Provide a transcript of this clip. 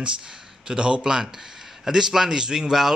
To the whole plant. This plant is doing well.